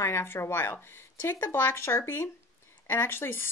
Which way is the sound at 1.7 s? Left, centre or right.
Left.